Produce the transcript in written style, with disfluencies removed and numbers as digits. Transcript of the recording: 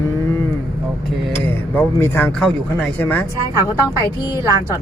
โอเคเพราะมีทางเข้าอยู่ข้างในใช่ไหม ใช่ค่ะก็ต้องไปที่ลานจอด